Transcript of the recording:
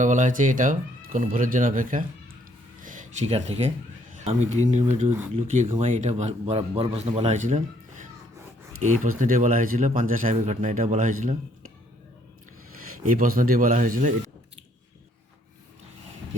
বলা হয়েছে, এটাও কোনো ভোরের জন্য অপেক্ষা শিকার থেকে। আমি গ্রিন রুমে রোজ লুকিয়ে ঘুমাই, এটা বড় প্রশ্ন বলা হয়েছিল। এই প্রশ্নটি বলা হয়েছিল। পাঞ্জা সাহেবের ঘটনা, এটা বলা হয়েছিল। এই প্রশ্নটি বলা হয়েছিল।